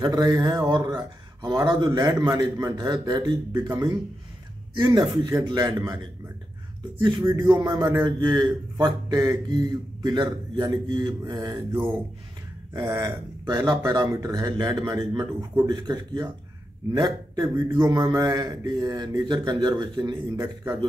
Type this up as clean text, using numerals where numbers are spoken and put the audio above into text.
घट रहे हैं और हमारा जो लैंड मैनेजमेंट है that is becoming inefficient land management. तो इस वीडियो में मैंने ये फर्स्ट की पिलर यानी कि जो पहला पैरामीटर है लैंड मैनेजमेंट उसको डिस्कस किया। नेक्स्ट वीडियो में मैं nature conservation index का जो